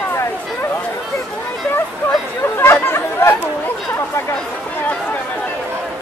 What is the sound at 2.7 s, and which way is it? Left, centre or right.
Chatter, left.